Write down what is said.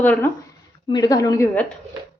ना मीठ घालून घेऊयात.